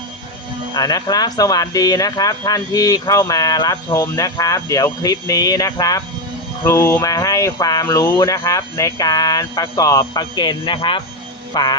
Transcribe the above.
นะครับ สวัสดีนะครับท่านที่เข้ามารับชมนะครับ เดี๋ยวคลิปนี้นะครับ ครูมาให้ความรู้นะครับ ในการประกอบประเก็นนะครับ ฝา